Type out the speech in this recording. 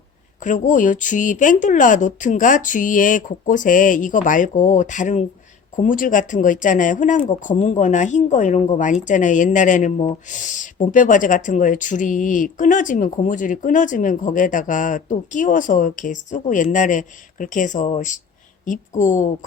그리고 요 주위 뺑둘라 놓든가 주위에 곳곳에 이거 말고 다른 고무줄 같은 거 있잖아요. 흔한 거 검은 거나 흰 거 이런 거 많이 있잖아요. 옛날에는 뭐 몸빼바지 같은 거에 줄이 끊어지면, 고무줄이 끊어지면 거기에다가 또 끼워서 이렇게 쓰고 옛날에 그렇게 해서 입고.